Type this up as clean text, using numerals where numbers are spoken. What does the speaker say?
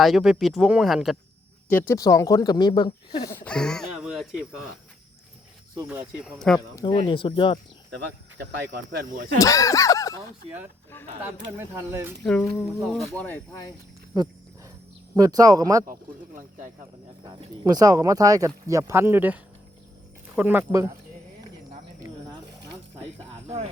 อยู่ไปปิดวงวังหันกับ72คนก็มีเบิ่ง เนี่ยมืออาชีพเขาอะสู้มืออาชีพเขาไม่ ครับ ได้หรอก โอ้นี่สุดยอด แต่ว่าจะไปก่อนเพื่อนมืออาชีพ ท้องเสียตามเพื่อนไม่ทันเลย เออ มื้อเช้ากับบ่ได้ไทย มื้อเช้าก็มา ขอบคุณทุกกำลังใจครับวันนี้อากาศดี มื้อเช้าก็มาทายกับเหยียบพันอยู่เด้คนมักเบิ่ง น้ำใสสะอาดมาก